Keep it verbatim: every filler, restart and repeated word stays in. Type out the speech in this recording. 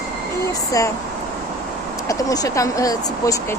І все. А тому що там е, цепочка.